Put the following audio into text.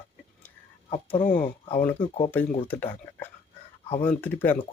அப்புறம் அவனுக்கு கோப்பையும் கொடுத்துட்டாங்க. அவன் திருப்பி அந்த.